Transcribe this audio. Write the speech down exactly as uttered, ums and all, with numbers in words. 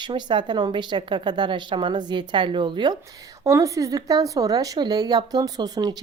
Pişmiş zaten, on beş dakika kadar haşlamanız yeterli oluyor. Onu süzdükten sonra şöyle yaptığım sosun içerisine